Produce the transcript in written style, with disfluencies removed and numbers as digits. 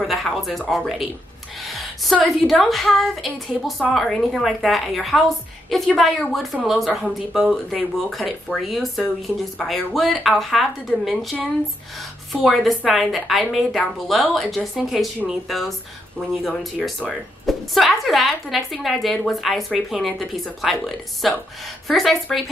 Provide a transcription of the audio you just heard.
The houses already. So if you don't have a table saw or anything like that at your house, if you buy your wood from Lowe's or Home Depot, they will cut it for you. So you can just buy your wood. I'll have the dimensions for the sign that I made down below, just in case you need those when you go into your store. So after that, the next thing that I did was I spray painted the piece of plywood. So first I spray